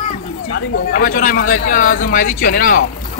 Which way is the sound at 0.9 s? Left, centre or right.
Left.